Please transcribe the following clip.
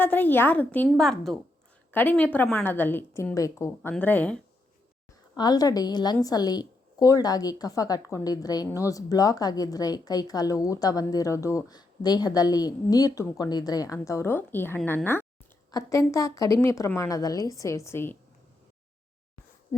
ಆದರೆ ಯಾರು ತಿನ್ನಬಾರ್ದು, ಕಡಿಮೆ ಪ್ರಮಾಣದಲ್ಲಿ ತಿನ್ನಬೇಕು ಅಂದರೆ, ಆಲ್ರೆಡಿ ಲಂಗ್ಸಲ್ಲಿ ಕೋಲ್ಡ್ ಆಗಿ ಕಫ ಕಟ್ಕೊಂಡಿದ್ರೆ, ನೋಸ್ ಬ್ಲಾಕ್ ಆಗಿದ್ದರೆ, ಕೈಕಾಲು ಊತ ಬಂದಿರೋದು, ದೇಹದಲ್ಲಿ ನೀರು ತುಂಬಿಕೊಂಡಿದ್ರೆ ಅಂಥವರು ಈ ಹಣ್ಣನ್ನು ಅತ್ಯಂತ ಕಡಿಮೆ ಪ್ರಮಾಣದಲ್ಲಿ ಸೇವಿಸಿ.